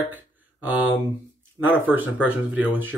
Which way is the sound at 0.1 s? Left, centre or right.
Centre.